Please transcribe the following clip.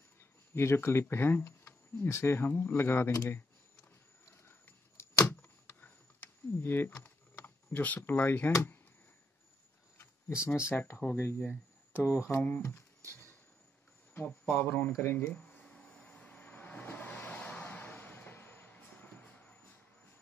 ये जो क्लिप है इसे हम लगा देंगे। ये जो सप्लाई है इसमें सेट हो गई है। तो हम अब पावर ऑन करेंगे।